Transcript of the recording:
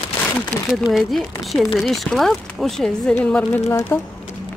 زادو هادي شي عز عليه الشكلاط وشي عز عليه المرميلاطه.